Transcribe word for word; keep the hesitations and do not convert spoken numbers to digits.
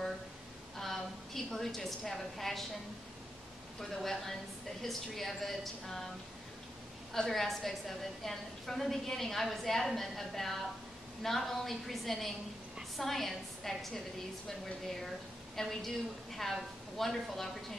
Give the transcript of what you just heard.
Um, people who just have a passion for the wetlands, the history of it, um, other aspects of it. And from the beginning, I was adamant about not only presenting science activities when we're there, and we do have wonderful opportunities.